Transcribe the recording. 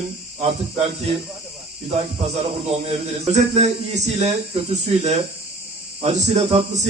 Artık belki bir dahaki pazara burada olmayabiliriz. Özetle iyisiyle, kötüsüyle, acısıyla, tatlısıyla.